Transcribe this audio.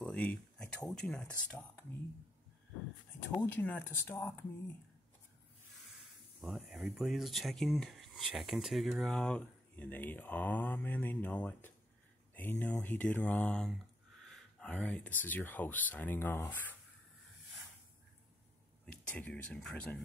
I told you not to stalk me. I told you not to stalk me. But everybody's checking Tigger out. And they, oh man, they know it. They know he did wrong. All right, this is your host signing off with Tigger's Imprisonment.